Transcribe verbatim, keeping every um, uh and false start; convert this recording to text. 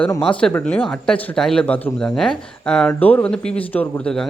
Master பெட்ரூம்லையும் attach toilet bathroom தாங்க. Door வந்து PVC door கொடுத்துருக்காங்க.